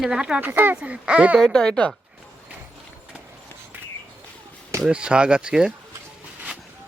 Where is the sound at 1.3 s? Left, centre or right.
Centre.